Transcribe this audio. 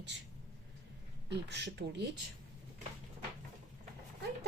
I przytulić. No i